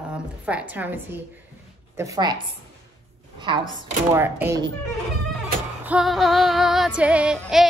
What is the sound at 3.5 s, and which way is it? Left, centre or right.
A woman's voice, centre.